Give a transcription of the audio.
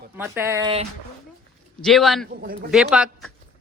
ಮತ್ತೆ ಜೀವನ್, ದೀಪಕ್.